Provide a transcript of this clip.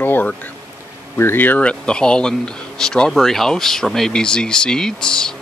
Org. We're here at the Holland Strawberry House from ABZ Seeds.